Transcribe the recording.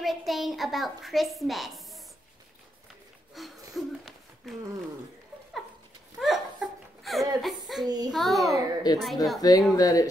Favorite thing about Christmas? Let's see here. It's the thing that it